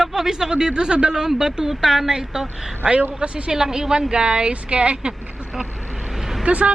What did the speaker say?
Pawis ako dito sa dalawang batuta na ito. Ayoko kasi silang iwan, guys. Kaya kasama.